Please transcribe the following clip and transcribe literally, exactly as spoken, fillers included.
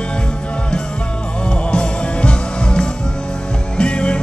Along.